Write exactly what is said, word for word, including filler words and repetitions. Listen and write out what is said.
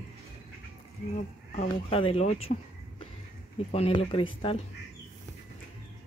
Aguja del ocho y con hilo cristal.